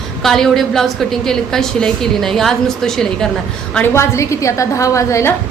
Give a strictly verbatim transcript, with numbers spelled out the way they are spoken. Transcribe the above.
काल एवढे blouse cutting केलेत, काही शिलाई केली नाही. आज नुसतं शिलाई करणार. आणि वाजले किती आता? दहा वाजायला.